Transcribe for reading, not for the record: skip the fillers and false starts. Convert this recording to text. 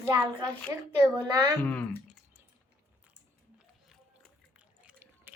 জাল শিখতে না। হুম।